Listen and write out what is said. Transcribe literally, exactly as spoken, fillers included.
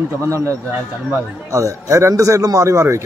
ചുമന്നുകൊണ്ട് തലമ്പാ. അതെ, രണ്ട് സൈഡിലും മാറി മാറി വെക്കും.